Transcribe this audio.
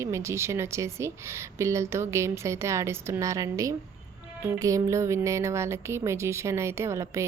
Magician వచ్చేసి పిల్లలతో games అయితే ఆడిస్తున్నారండి. గేమ్లో విన్ అయిన వాళ్ళకి మెజిషియన్ అయితే వాళ్ళ.